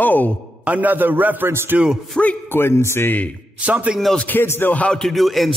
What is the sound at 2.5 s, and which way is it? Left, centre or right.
Speech, left.